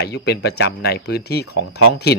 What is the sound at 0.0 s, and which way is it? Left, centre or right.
Speech, left.